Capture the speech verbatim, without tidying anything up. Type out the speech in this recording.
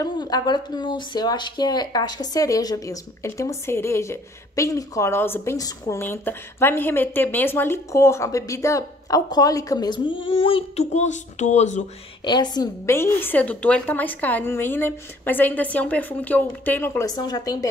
Eu não, agora eu não sei, eu acho que é, acho que é cereja mesmo. Ele tem uma cereja bem licorosa, bem suculenta. Vai me remeter mesmo a licor, a bebida alcoólica mesmo. Muito gostoso. É assim, bem sedutor. Ele tá mais carinho aí, né? Mas ainda assim é um perfume que eu tenho na coleção, já tenho.